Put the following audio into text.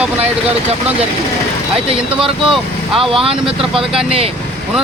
నాయుడు గారు చెప్పడం జరిగింది. అయితే ఇంతవరకు ఆ వాహనమిత్ర పథకాన్ని